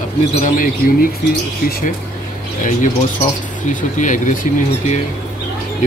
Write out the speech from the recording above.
अपनी तरह में एक यूनिक फ़िश है। ये बहुत सॉफ्ट फिश होती है, एग्रेसिव नहीं होती है। ये।